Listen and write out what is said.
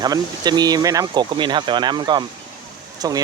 ครับมันจะมีแม่น้ำกกก็มีนะครับ แต่ว่าน้ำมันก็ ช่วงนี้